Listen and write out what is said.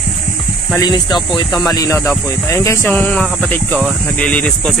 Malinis daw po ito, malinaw daw po ito. Ayan guys, yung mga kapatid ko, naglilinis po.